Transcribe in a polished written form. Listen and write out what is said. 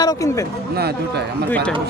আরো কিনবেন? না, দুটাই আমার। দুইটাই।